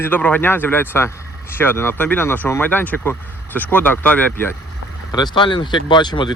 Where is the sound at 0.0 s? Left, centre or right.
Centre.